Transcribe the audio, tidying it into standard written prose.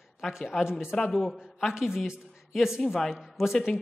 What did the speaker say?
Tá aqui, administrador, arquivista e assim vai. Você tem